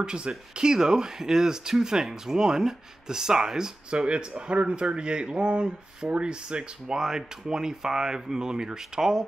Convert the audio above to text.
Purchase it. Key though is two things. One, the size. So it's 138 long, 46 wide, 25 millimeters tall.